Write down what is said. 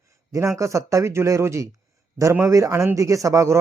दिनांक 27 जुलै रोजी धर्मवीर आनंद दिघे सभागृह.